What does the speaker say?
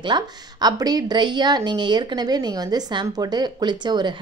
அப்படி ட்ரையாக நீங்கள் ஏற்கனவே நீங்கள் வந்து ஷாம்பு போட்டு குளித்த ஒரு